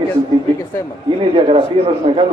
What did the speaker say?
Συνθήκη είναι η διαγραφή ενός μεγάλου.